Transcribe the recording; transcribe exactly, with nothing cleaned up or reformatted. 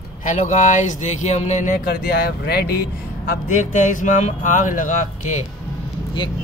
Hello guys, देखिए हमने इन्हें कर दिया है रेडी। अब देखते हैं इसमें हम आग लगा के ये।